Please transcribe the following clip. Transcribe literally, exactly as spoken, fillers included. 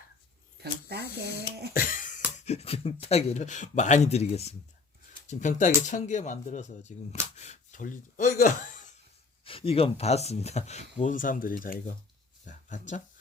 병따개. 병따개를 많이 드리겠습니다. 지금 병따개 천 개 만들어서 지금 돌리, 어, 이거, 이건 봤습니다. 모든 사람들이 자, 이거. 자, 봤죠?